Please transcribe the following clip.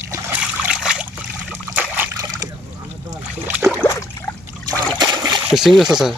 চিংড়ি মাছ আছে।